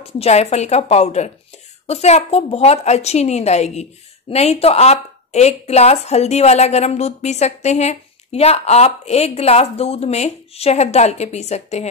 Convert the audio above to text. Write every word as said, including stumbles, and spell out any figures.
जायफल का पाउडर, उससे आपको बहुत अच्छी नींद आएगी। नहीं तो आप एक गिलास हल्दी वाला गर्म दूध पी सकते हैं या आप एक गिलास दूध में शहद डाल के पी सकते हैं।